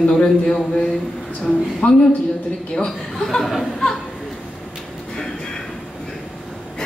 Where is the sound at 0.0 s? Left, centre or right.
Left.